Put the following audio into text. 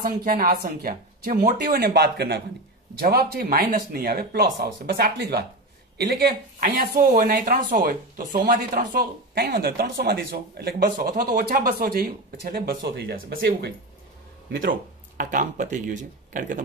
સંખ્યા અને આ સંખ્યા જે મોટી હોય ને બાદ કરી નાખવાની. જવાબ છે માઇનસ નહીં આવે, પ્લસ આવશે. બસ આટલી જ વાત. એટલે કે અહીંયા 100 હોય ને અહીં 300 હોય તો 100માંથી 300 કઈ વાંધો નહીં, 300માંથી 100 એટલે કે 200, અથવા તો ઓછા 200 છે એ છેલ્લે 200 થઈ જશે. બસ એવું કંઈ. મિત્રો, આ કામ પતી ગયું છે, કારણ કે.